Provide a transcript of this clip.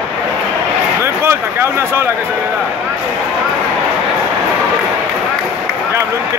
No importa, que a una sola que se le da. Diablo, un